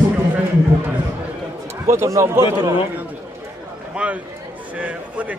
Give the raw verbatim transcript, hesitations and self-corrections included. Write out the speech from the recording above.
Votre nom, votre nom. Moi, c'est Fodé.